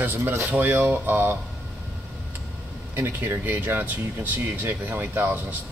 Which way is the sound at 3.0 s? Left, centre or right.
Right.